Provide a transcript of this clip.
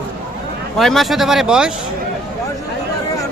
কয় মাস হতে পারে বয়স?